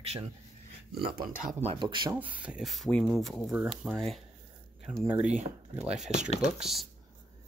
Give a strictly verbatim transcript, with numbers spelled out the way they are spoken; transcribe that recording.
And then up on top of my bookshelf, if we move over my kind of nerdy real life history books,